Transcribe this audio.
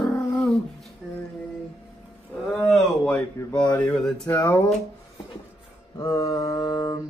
Okay. Oh, wipe your body with a towel.